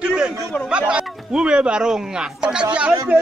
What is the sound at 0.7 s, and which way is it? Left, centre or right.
A man's voice, centre.